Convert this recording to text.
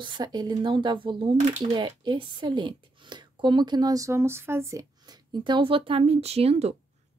Ele não dá volume e é excelente. Como que nós vamos fazer? Então, eu vou tá medindo.